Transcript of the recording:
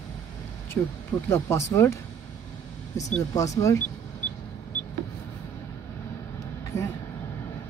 To put the password. This is the password. Okay.